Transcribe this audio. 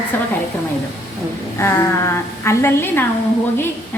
ಉತ್ಸವ ಕಾರ್ಯಕ್ರಮ ಇದು. ಅಲ್ಲಲ್ಲಿ ನಾವು ಹೋಗಿ.